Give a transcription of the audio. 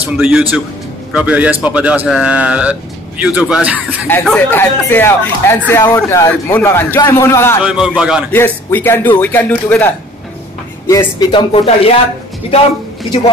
From the YouTube, probably yes, Papa does YouTube. And say about Mohun Bagan. Joy Mohun Bagan. Joy Mohun Bagan. Yes, we can do together. Yes, Pritam Kotal here. Pritam, কিছু।